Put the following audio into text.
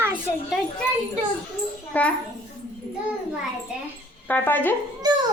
असेल तर चल दूध. काय? दूध पाहिजे. काय पाहिजे?